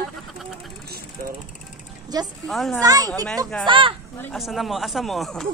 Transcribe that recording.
Just Hola, Sai, TikTok Omega. Sa! Asa na mo? Asa mo?